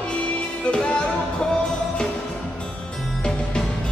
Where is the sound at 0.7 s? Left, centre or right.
Centre.